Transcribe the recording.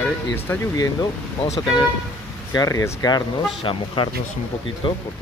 Y está lloviendo, vamos a tener que arriesgarnos a mojarnos un poquito porque